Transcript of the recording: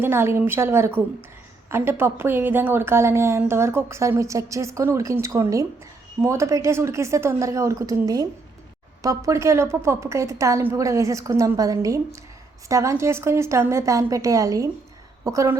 4 నిమిషాల వరకు, అంటే పప్పు ఏ విధంగా ఉడకాలనేంతవరకు ఒకసారి మీరు చెక్ చేసుకొని ఉడికించుకోండి. మూత పెట్టేసి ఉడికిస్తే తొందరగా ఉడుకుతుంది. పప్పు ఉడికేలోపు పప్పుకైతే తాలింపు కూడా వేసేసుకుందాం పదండి. స్టవ్ ఆన్ చేసుకొని స్టవ్ మీద ప్యాన్ పెట్టేయాలి. ఒక 2